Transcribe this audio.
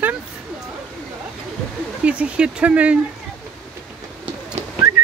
5, die sich hier tümmeln.